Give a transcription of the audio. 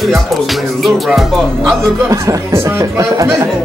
I supposed to land in Little Rock. I look up, this nigga on the same plane with me.